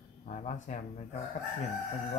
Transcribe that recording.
Đấy, bác xem cho cắt chuyển công đoạn.